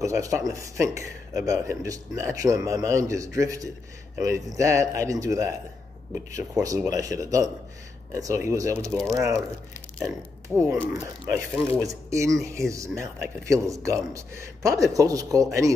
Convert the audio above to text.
Because I was starting to think about him. Just naturally, my mind just drifted. And when he did that, I didn't do that, which of course is what I should have done. And so he was able to go around, and boom, my finger was in his mouth. I could feel his gums. Probably the closest call any